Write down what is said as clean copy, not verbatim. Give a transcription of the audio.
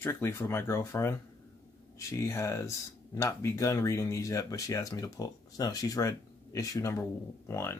Strictly for my girlfriend. She has not begun reading these yet, but she asked me to pull. No, she's read issue number 1.